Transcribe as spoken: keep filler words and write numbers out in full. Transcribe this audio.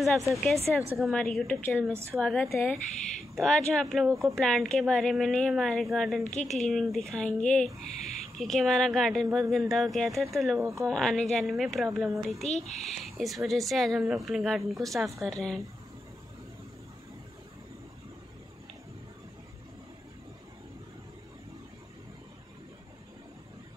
आप सब कैसे हैं? आप सबका हमारे यूट्यूब चैनल में स्वागत है। तो आज हम आप लोगों को प्लांट के बारे में नहीं, हमारे गार्डन की क्लीनिंग दिखाएंगे, क्योंकि हमारा गार्डन बहुत गंदा हो गया था तो लोगों को आने जाने में प्रॉब्लम हो रही थी। इस वजह से आज हम लोग अपने गार्डन को साफ़ कर रहे हैं।